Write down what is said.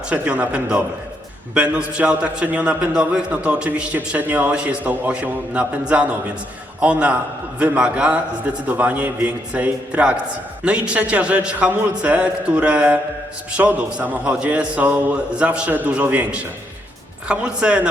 Przednionapędowych. Będąc przy autach przednionapędowych, no to oczywiście przednia oś jest tą osią napędzaną, więc ona wymaga zdecydowanie więcej trakcji. No i trzecia rzecz, hamulce, które z przodu w samochodzie są zawsze dużo większe. Hamulce na